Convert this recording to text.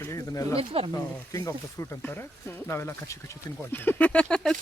ಇದನ್ನೆಲ್ಲ king of the fruit ಅಂತಾರೆ. ನಾವೆಲ್ಲ ಕಚ್ಚಿ ಕಚ್ಚಿ ತಿನ್ಕೊಳ್ತೀವಿ.